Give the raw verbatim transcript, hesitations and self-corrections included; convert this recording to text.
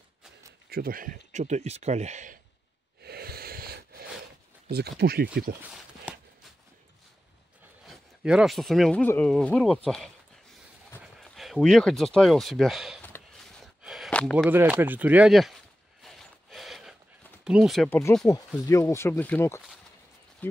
Что-то, что-то искали. Закопушки какие-то. Я рад, что сумел вы, вырваться. Уехать заставил себя. Благодаря, опять же, Туриаде. Пнул себя под жопу, сделал волшебный пинок. И